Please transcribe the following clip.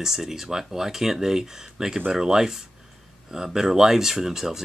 The cities? Why can't they make a better life, better lives for themselves?